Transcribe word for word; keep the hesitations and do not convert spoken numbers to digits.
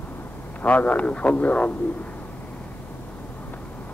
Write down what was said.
هذا من فضل ربي.